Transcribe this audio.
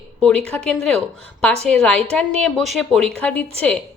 পরীক্ষা কেন্দ্রেও পাশে রাইটার নিয়ে বসে পরীক্ষা দিচ্ছে।